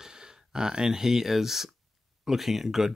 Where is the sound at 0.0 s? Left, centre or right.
Centre.